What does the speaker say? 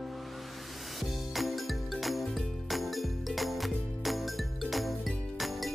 (no speech)